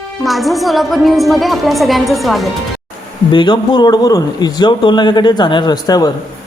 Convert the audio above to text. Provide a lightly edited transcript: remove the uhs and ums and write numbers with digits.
माझं सोलापूर न्यूजमध्ये आपल्या सगळ्यांचं स्वागत. बेगमपूर रोडवरून इसगाव टोलनाक्याकडे जाणाऱ्या रस्त्यावर.